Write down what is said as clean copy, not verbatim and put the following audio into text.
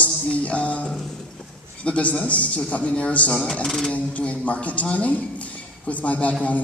The business to a company in Arizona and began doing market timing with my background.